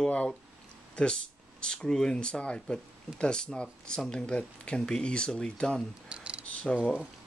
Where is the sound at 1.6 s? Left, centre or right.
Centre.